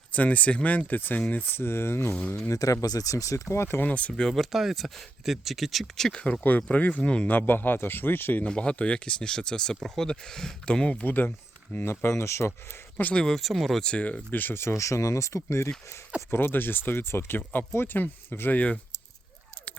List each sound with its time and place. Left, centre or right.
0.1 s speech: left
2.1 s speech: left
2.5 s speech: left
3.8 s speech: left
4.2 s speech: centre
6.1 s speech: centre
6.6 s speech: left
7.3 s speech: left
8.4 s speech: centre
11.0 s speech: left
13.1 s speech: centre
13.8 s speech: centre; by 14.7 s left
14.7 s speech: left
16.3 s speech: left